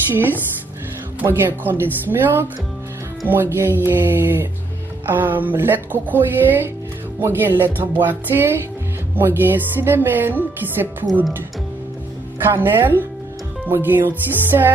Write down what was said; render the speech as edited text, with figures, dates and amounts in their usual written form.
Cheese, mwen gen condensed milk, mwen genyen lèt kokoye, mwen gen lèt anbwate, mwen gen cinnamon ki se poud kanèl, mwen gen yon ti sèl.